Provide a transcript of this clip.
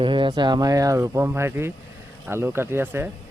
হৈ আছে আমাৰ ইয়াৰ ৰূপম ভাইটি আলু কাটি আছে।